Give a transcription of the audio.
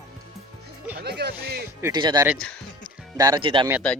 इटीच्या दाराची आम्ही आता.